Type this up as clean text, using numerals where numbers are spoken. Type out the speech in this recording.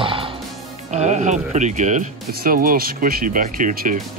That held pretty good. It's still a little squishy back here too.